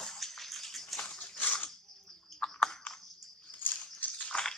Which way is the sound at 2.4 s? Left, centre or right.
Left.